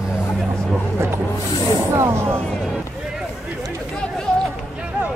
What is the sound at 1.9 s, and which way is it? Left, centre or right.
Vehicle, right.